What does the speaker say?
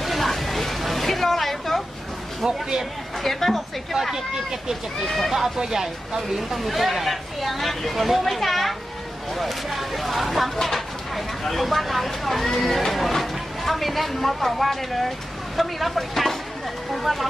กิโลอะไรจ๊ะ 60 เขียนไป60ใช่ไหม 70 70 70ผมก็เอาตัวใหญ่เกาหลีมันต้องมีตัวใหญ่ ตัวเล็ก ไหมจ๊ะ สามไข่นะปูบ้านเรา ถ้ามีแน่นมาต่อว่าได้เลยก็มีรับบริการปูบ้านเรา